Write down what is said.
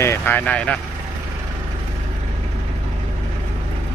นี่ภายในนะ